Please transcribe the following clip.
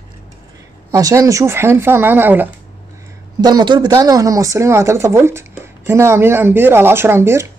عشان نشوف هينفع معانا أو لا. ده الموتور بتاعنا وإحنا موصلينه على 3 فولت، هنا عاملين امبير على 10 امبير.